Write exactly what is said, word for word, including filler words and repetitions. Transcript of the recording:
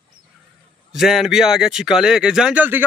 जैन भी आ गया छिक्का लेके। जैन जल्दी।